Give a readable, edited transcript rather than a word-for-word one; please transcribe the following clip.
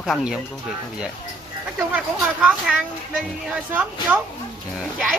Khăn gì không công việc bây giờ? Nói chung là cũng hơi khó khăn, đi hơi sớm chút. Đi trễ.